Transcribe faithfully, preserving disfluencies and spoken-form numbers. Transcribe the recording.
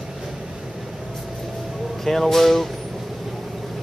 Cantaloupe.